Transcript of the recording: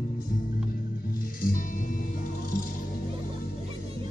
(no speech)